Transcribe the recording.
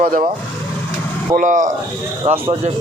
দেওয়া খোলা রাস্তার যে।